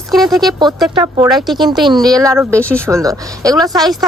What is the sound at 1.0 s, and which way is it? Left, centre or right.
Speech, centre.